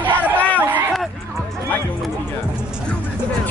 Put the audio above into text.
Mike don't know what he got.